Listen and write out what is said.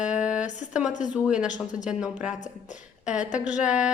Systematyzuje naszą codzienną pracę. Także.